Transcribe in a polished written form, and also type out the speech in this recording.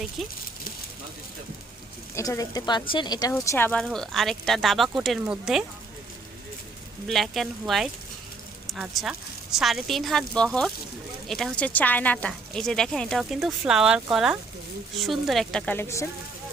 দেখি, এটা দেখতে পাচ্ছেন, এটা হচ্ছে আবার আরেকটা দাবাকোটের মধ্যে, black and white. আচ্ছা, 3.5 হাত বহর। এটা হচ্ছে চায়নাটা। এই যে দেখেন, এটাও কিন্তু ফ্লাওয়ার করা, সুন্দর একটা কালেকশন।